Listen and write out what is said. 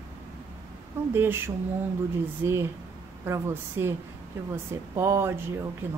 Não deixe o mundo dizer para você que você pode ou que não.